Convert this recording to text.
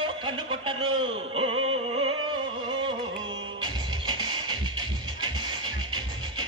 కన్ను కొట్టరు.